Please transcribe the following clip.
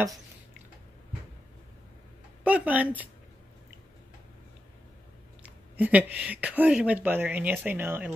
Both buns coated with butter, and yes, I know it.